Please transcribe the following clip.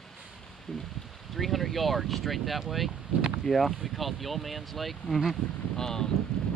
300 yards straight that way. Yeah. We call it the Old Man's Lake. Mm-hmm.